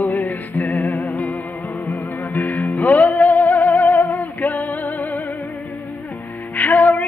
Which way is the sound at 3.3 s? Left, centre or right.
Left.